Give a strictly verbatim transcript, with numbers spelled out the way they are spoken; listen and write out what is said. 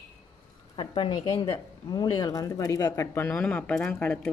Cut பண்ணிக்க இந்த மூலைகள் வந்து வடிவாக கட் பண்ணணும். அப்போ தான் கழுத்து.